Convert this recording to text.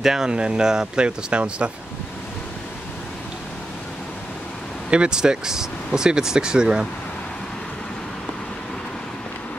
Down and play with the snow and stuff. If it sticks. We'll see if it sticks to the ground.